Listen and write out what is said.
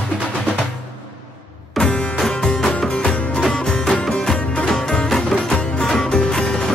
(no speech)